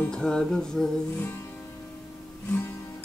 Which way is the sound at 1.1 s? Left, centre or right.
Left.